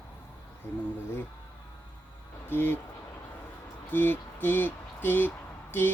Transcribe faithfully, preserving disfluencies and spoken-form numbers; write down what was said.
ให้มึงเลย จิก จิกจิกจิกจิ